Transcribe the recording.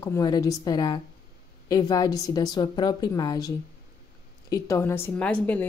Como era de esperar, evade-se da sua própria imagem e torna-se mais